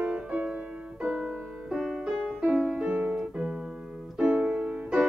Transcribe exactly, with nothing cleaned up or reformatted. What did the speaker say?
(no speech)